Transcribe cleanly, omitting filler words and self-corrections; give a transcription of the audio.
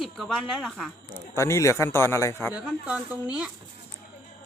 10 กว่าวันแล้วล่ะค่ะ ตอนนี้เหลือขั้นตอนอะไรครับ เหลือขั้นตอนตรงเนี้ย